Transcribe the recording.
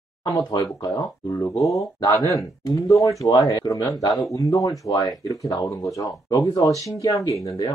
한번 더 해볼까요? 누르고 나는 운동을 좋아해. 그러면 나는 운동을 좋아해. 이렇게 나오는 거죠. 여기서 신기한 게 있는데요.